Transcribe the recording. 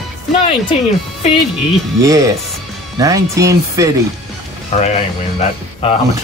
1950? Yes, 1950. All right, I ain't winning that. How much?